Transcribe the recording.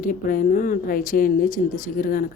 ఎప్పుడైనా ట్రై చేయండి చింత చిగురు కనుక.